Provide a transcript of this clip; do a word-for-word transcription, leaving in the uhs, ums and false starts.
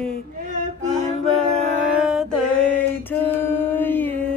Happy birthday to you.